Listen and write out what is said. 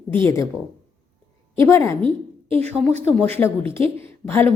দিয়ে দেব। এবার আমি এই সমস্ত মশলাগুলিকে ভালো